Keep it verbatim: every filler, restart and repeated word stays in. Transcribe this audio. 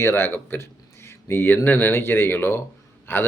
பெறு. நீ என்ன நினைக்கிறீங்களோ அதை.